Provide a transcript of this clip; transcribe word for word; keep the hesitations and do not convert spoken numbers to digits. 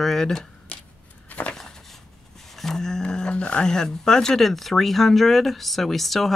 And I had budgeted three hundred, so we still